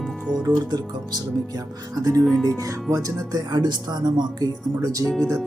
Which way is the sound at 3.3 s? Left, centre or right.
Right.